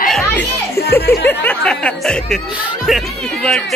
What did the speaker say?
Happy birthday.